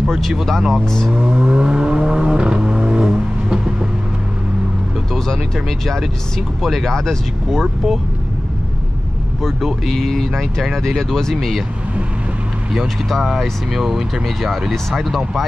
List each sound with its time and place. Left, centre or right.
0.0 s speech: centre
0.8 s speech: centre
1.1 s vehicle: right
5.1 s speech: centre
6.6 s speech: centre
9.8 s speech: centre
11.3 s speech: centre
12.7 s speech: centre
14.2 s speech: centre